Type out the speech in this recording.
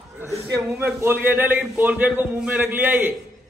इसके मुंह में कोलगेट है, लेकिन कोलगेट को मुंह में रख लिया ये।